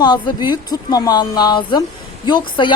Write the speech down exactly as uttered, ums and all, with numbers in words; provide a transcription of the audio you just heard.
Fazla büyük tutmaman lazım. Yoksa